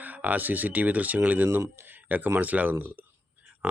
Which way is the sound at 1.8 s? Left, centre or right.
Right.